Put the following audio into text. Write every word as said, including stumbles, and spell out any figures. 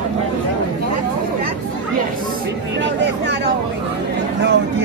Yes. No, there's not always. No.